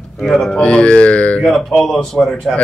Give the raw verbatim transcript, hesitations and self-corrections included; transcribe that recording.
You got a polo. Yeah. You got a polo sweater tattooed.